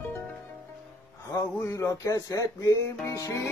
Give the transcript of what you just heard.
Ha újra kezdhetném,